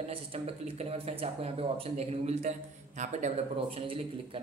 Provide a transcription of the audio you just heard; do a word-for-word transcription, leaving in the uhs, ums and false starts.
करना है। सिस्टम पर क्लिक करने के बाद फ्रेंड्स आपको यहाँ पे ऑप्शन देखने को मिलता है, यहाँ पे डेवलपर ऑप्शन है, इसलिए क्लिक करना।